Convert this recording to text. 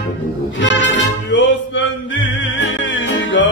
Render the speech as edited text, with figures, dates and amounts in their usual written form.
Dios bendiga.